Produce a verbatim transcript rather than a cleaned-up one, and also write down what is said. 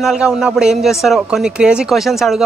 గా ఉన్నప్పుడు ఏం చేస్తారో కొన్ని క్రేజీ క్వశ్చన్స్ అడుగు.